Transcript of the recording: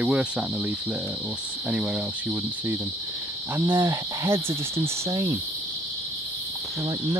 They were sat in a leaf litter or anywhere else, you wouldn't see them. And their heads are just insane. They're like